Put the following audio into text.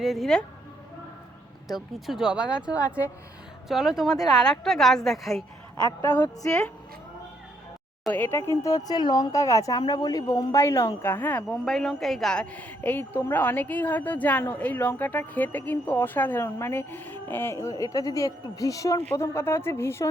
ধীরে। তো কিছু জবা গাছও আছে। চলো তোমাদের আর একটা গাছ দেখাই। একটা হচ্ছে, এটা কিন্তু হচ্ছে লঙ্কা গাছ, আমরা বলি বোম্বাই লঙ্কা। হ্যাঁ, বোম্বাই লঙ্কা। এই তোমরা অনেকেই হয়তো জানো, এই লঙ্কাটা খেতে কিন্তু অসাধারণ। মানে এটা যদি একটু ভীষণ, প্রথম কথা হচ্ছে ভীষণ।